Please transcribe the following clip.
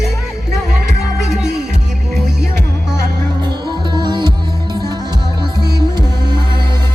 น้องรอพี่ผู้ยอดรวยสาวสีเมืองใหม่